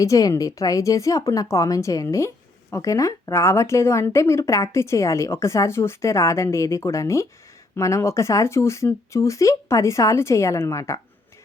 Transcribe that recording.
చేయండి. ట్రై చేసి అప్పుడు నాకు కామెంట్ చేయండి. ఓకేనా? రావట్లేదు అంటే మీరు ప్రాక్టీస్ చేయాలి. ఒకసారి చూస్తే రాదండి ఏది కూడాని. మనం ఒకసారి చూసి చూసి 10 సార్లు చేయాలన్నమాట.